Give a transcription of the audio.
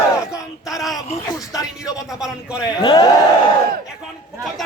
তখন তারা মুখোশধারী নীরবতা পালন করে। এখন কথা।